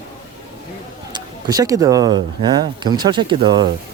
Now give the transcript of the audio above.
그 새끼들, 예? 경찰 새끼들.